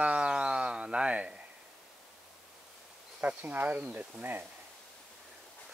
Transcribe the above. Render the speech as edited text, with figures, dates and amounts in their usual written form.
苗、日立があるんですね。